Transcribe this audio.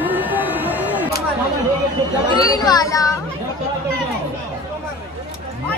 Green वाला।